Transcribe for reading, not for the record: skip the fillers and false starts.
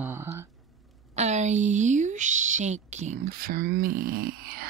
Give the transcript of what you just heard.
Are you shaking for me?